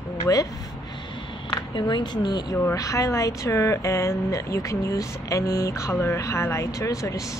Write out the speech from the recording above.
with. You're going to need your highlighter, and you can use any color highlighter, so just